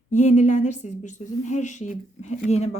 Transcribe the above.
Yenilənirsiniz bir sözün, hər şeyi yeni.